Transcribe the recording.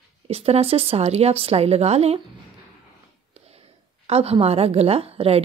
इस तरह से सारी आप सिलाई लगा लें। अब हमारा गला रेडी।